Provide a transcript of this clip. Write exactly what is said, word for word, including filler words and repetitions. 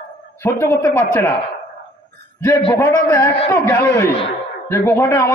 সহ্য করতে পারছে না যে গোঘাটা তো এক তো গেলই, যে গোঘাটা।